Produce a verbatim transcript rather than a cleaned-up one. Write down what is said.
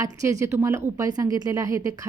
आजचे जे तुम्हाला उपाय सांगितलेले आहे ते.